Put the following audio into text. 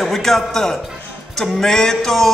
We got the tomato.